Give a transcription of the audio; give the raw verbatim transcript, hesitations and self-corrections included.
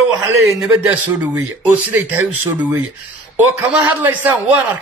Waxaan leeyahay nabaddaa soo dhaweeya oo siday tahay u soo dhaweeya oo kama hadlaysaan waan.